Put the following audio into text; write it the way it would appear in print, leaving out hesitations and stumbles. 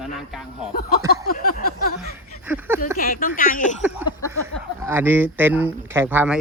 นางกลางหอบ คือแขกต้องกางเอง อันนี้เต็นท์แขกพามา.